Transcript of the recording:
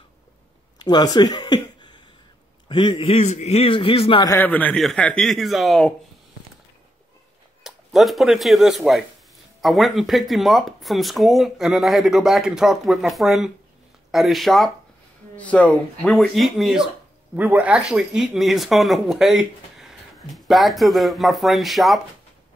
Well, see, he's not having any of that. He's all, let's put it to you this way. I went and picked him up from school, and then I had to go back and talk with my friend at his shop. So we were eating these. We were actually eating these on the way back to my friend's shop.